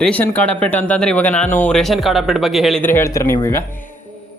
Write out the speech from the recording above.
Ration card update ಅಂತಂದರೆ ಇವಾಗ ನಾನು ration card update ಬಗ್ಗೆ ಹೇಳಿದರೆ ಹೇಳ್ತೀರಾ ನೀವು ಈಗ?